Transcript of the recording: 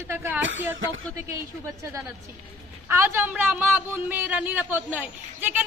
থাকা আসিয়ার পক্ষ থেকে এই শুভেচ্ছা জানাচ্ছি। আজ আমরা মা বোন মেয়েরা নিরাপদ নয়, যেখানে।